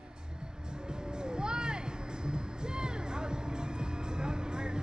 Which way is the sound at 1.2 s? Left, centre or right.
Right.